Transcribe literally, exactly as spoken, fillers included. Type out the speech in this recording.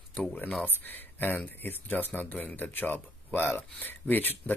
tall enough and it's just not doing the job well, which the